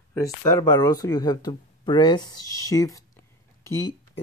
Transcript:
Restart, but also you have to press shift key.